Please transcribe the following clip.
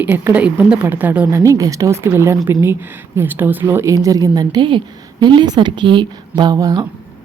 ఎక్కడ ఇబ్బంది పడతాడోనని గెస్ట్ హౌస్కి వెళ్ళాను పిన్ని. గెస్ట్ హౌస్లో ఏం జరిగిందంటే, వెళ్ళేసరికి బావ.